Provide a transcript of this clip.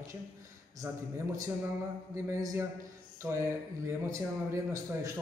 Zatim emocionalna dimenzija, to je ili emocionalna vrijednost, to je što